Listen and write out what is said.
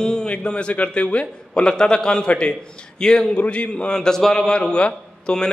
एकदम ऐसे करते हुए, और लगता था कान फटे। ये गुरुजी 10-12 बार हुआ। तो मैंने।